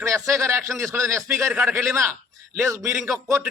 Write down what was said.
ఇక్కడ ఎస్ఐ గారు యాక్షన్ తీసుకోలేదు, ఎస్పీ గారి కాడికి వెళ్ళినా లేదు, మీరు ఇంకో కోర్టు.